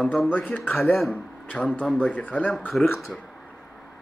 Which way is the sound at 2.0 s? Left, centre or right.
Left.